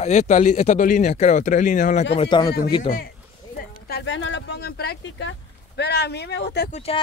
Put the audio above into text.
Estas dos líneas, creo, tres líneas son las que molestaron a Tunquito. Tal vez no lo pongo en práctica, pero a mí me gusta escuchar.